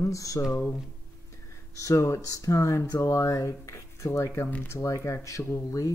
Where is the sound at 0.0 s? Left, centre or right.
Left.